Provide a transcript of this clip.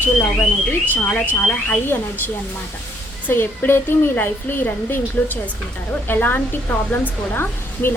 Love అనేది చాలా చాలా హై ఎనర్జీ అనమాట. సో ఎప్పుడైతే మీ లైఫ్లో ఈ రెండు ఇంక్లూడ్ చేసుకుంటారో ఎలాంటి ప్రాబ్లమ్స్ కూడా మీ